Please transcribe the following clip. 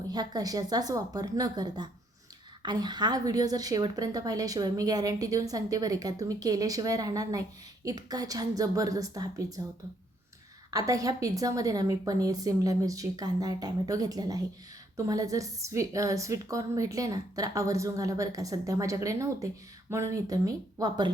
ह्या कशाचाच वापर न करता. आणि हा व्हिडिओ जर शेवटपर्यंत पाहिल्याशिवाय मी गॅरंटी देऊन सांगते बरे का, तुम्ही केल्याशिवाय राहणार नाही. इतका छान जबरदस्त हा पिझ्झा होतो. आता ह्या पिझ्झामध्ये ना मी पनीर, सिमला मिरची, कांदा, टॅमॅटो घेतलेला आहे. तुम्हाला जर स्वीट कॉर्न भेटले ना तर आवर्जून घाला बरं का, सध्या माझ्याकडे नव्हते म्हणून इथं मी वापरले.